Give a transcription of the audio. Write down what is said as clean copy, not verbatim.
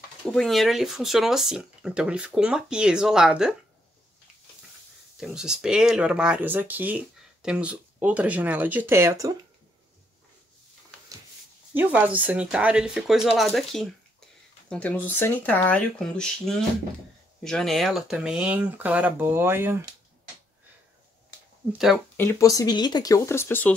O banheiro, ele funcionou assim. Então, ele ficou uma pia isolada. Temos espelho, armários aqui. Temos outra janela de teto. E o vaso sanitário, ele ficou isolado aqui. Então, temos o sanitário com duchinha, janela também, clarabóia. Então, ele possibilita que outras pessoas